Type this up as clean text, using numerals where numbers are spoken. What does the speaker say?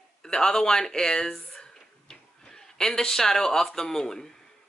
The other one is In the Shadow of the Moon.